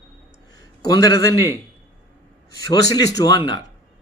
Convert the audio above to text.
కొందరు అతన్ని సోషలిస్టు అన్నారు.